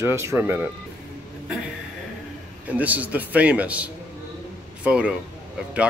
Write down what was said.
Just for a minute. And this is the famous photo of Dr.